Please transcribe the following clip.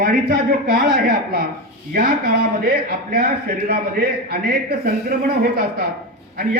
वाढीचा जो काळ आहे आपला, या काळामध्ये आपल्या शरीरामध्ये अनेक संक्रमण होत असतात आणि.